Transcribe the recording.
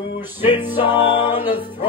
Who sits on the throne.